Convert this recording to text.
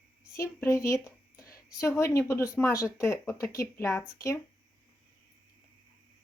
Всім привіт! Сьогодні буду смажити отакі пляцки.